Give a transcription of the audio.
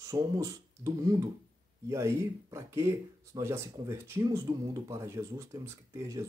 Somos do mundo. E aí, para que, se nós já se convertimos do mundo para Jesus, temos que ter Jesus.